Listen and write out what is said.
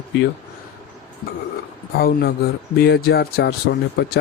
રૂપિયો. ભાવનગર 2450.